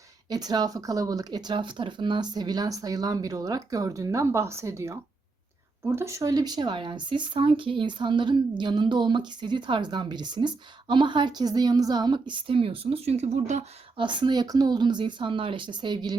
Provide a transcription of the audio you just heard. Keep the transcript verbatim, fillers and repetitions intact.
Etrafı kalabalık, etrafı tarafından sevilen, sayılan biri olarak gördüğünden bahsediyor. Burada şöyle bir şey var, yani siz sanki insanların yanında olmak istediği tarzdan birisiniz ama herkes de yanınıza almak istemiyorsunuz. Çünkü burada aslında yakın olduğunuz insanlarla, işte sevgiliniz